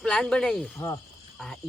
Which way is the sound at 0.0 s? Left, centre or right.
Centre.